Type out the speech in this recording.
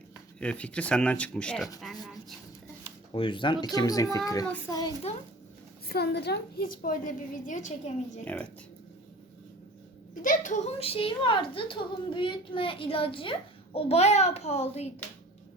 Fikri senden çıkmıştı. Evet, benden çıktı. O yüzden Bu tohumu ikimizin fikri. almasaydım sanırım hiç böyle bir video çekemeyecektim. Evet. Bir de tohum şeyi vardı. Tohum büyütme ilacı. O bayağı pahalıydı.